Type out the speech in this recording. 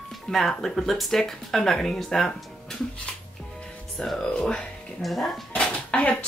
Matte liquid lipstick. I'm not gonna use that. So getting rid of that. I have